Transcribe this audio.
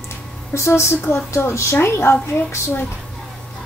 We're supposed to collect all the shiny objects like.